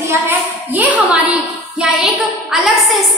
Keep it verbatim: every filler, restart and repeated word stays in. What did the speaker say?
दिया है। ये हमारी या एक अलग से।